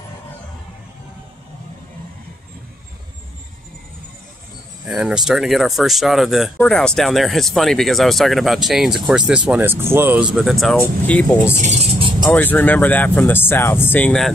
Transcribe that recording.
And we're starting to get our first shot of the courthouse down there. It's funny because I was talking about chains. Of course, this one is closed, but that's an old Peebles. I always remember that from the South, seeing that.